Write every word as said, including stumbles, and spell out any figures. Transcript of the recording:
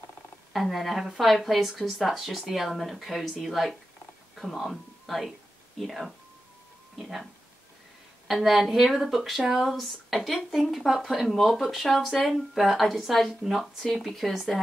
And then I have a fireplace because that's just the element of cozy, like, come on, like, you know, you know. And then here are the bookshelves. I did think about putting more bookshelves in, but I decided not to because then